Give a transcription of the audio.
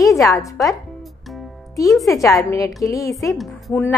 तेज आंच पर 3 से 4 मिनट के लिए इसे भूनना।